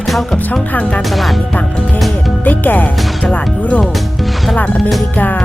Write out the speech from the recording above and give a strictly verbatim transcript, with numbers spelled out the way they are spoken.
เข้ากับช่องทางการตลาดในต่างประเทศ ได้แก่ ตลาดยุโรป ตลาดอเมริกา